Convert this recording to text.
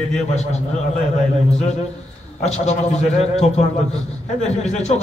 Belediye Başkanlığı aday adaylığımızı açıklamak üzere toplandık. Hedefimize çok